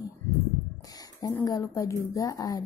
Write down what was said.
Dan enggak lupa juga ada.